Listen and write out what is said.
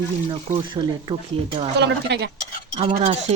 বিভিন্ন কৌশলে ঠকিয়ে দেওয়া হয়। আমরা সেই।